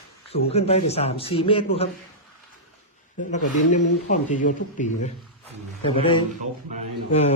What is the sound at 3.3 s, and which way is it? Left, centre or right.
Speech, left.